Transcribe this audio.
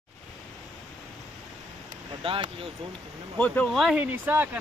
په ډاګ یو زون کې نه. خو د واه نساء.